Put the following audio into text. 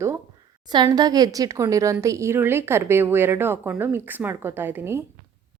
ಸಣ್ಣದಾಗಿ ಹೆಚ್ಚಿಟ್ಕೊಂಡಿರೋಂಥ ಈರುಳ್ಳಿ, ಕರಿಬೇವು ಎರಡು ಹಾಕ್ಕೊಂಡು ಮಿಕ್ಸ್ ಮಾಡ್ಕೊತಾ ಇದ್ದೀನಿ.